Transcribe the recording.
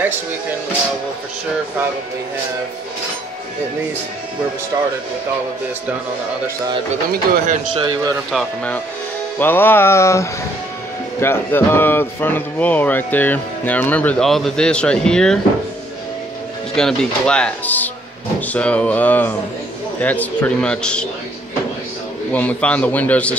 Next weekend, we'll for sure probably have at least where we started with all of this done on the other side. But let me go ahead and show you what I'm talking about. Voila! Got the front of the wall right there. Now remember, all of this right here is going to be glass. So that's pretty much when we find the windows to